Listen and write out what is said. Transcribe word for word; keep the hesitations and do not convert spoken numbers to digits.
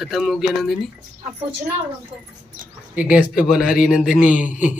खत्म हो गया नंदिनी। अब पूछना हमको। ये गैस पे बना रही है नंदिनी।